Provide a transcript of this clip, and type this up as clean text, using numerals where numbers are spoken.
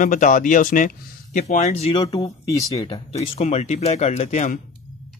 बता दिया उसने कि 0.02 पीस रेट है, तो इसको मल्टीप्लाई कर लेते हैं हम।